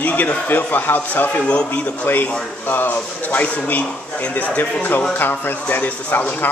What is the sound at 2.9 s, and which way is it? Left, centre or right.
Speech, left.